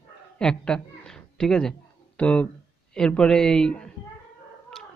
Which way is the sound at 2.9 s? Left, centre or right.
Centre.